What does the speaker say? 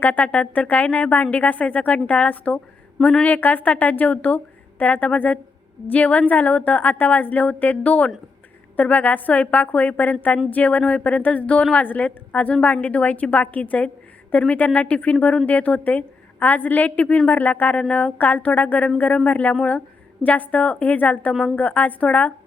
एका ताटात तर काय नाही, भांडी घासायचा कंटाळा असतो म्हणून एकाच ताटात जेवतो. तर आता माझं जेवण झालं होतं, आता वाजले होते 2. तर बघा स्वयंपाक होईपर्यंत आणि जेवण होईपर्यंतच 2 वाजलेत, अजून भांडी धुवायची बाकीच आहेत. तर मी त्यांना टिफिन भरून देत होते. आज लेट टिफिन भरला कारण काल थोडा गरम गरम भरल्यामुळं जास्त हे झालं, मग आज थोडा.